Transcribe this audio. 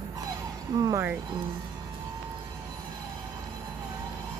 Martin.